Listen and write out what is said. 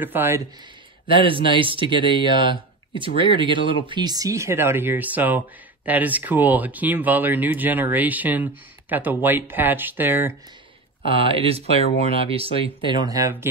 Certified. That is nice to get a, it's rare to get a little PC hit out of here, so that is cool. Hakeem Butler, new generation. Got the white patch there. It is player worn, obviously. They don't have